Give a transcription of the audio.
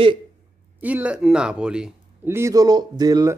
E il Napoli, l'idolo del